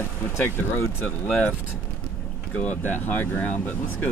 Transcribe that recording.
We'll take the road to the left, go up that high ground, but let's go